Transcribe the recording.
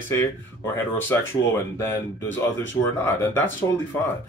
say, or heterosexual, and then there's others who are not, and that's totally fine.